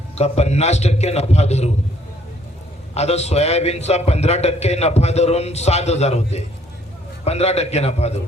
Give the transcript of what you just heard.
का 50% नफा धरून, आता सोयाबीनचा 15% नफा धरून 7,000 होते, 15% नफा धरून.